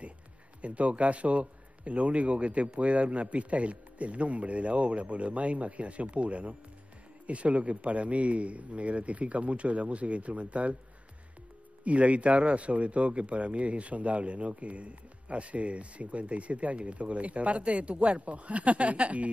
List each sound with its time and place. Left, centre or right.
0.6 s speech: right
11.8 s speech: right